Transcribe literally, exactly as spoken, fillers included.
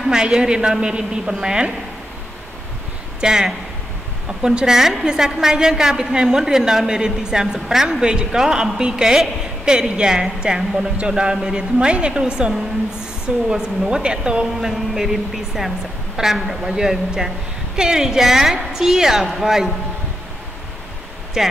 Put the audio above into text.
ខ្មែរយើងរៀនដល់មេរៀនទីប៉ុន្មាន? ចា អរគុណច្រើន។ ភាសាខ្មែរយើងកាលពីថ្ងៃមុនរៀនដល់មេរៀនទីសាមសិបប្រាំ វេយ្យាករណ៍អំពីកិកិរិយា។ ចា មុននឹងចូលដល់មេរៀនថ្មី អ្នកគ្រូសូមសួរសំណួរតាក់ទងនឹងមេរៀនទីសាមសិបប្រាំរបស់យើង។ ចា កិរិយាជាអ្វី? ចា។